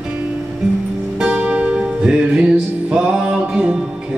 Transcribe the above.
There is a fog in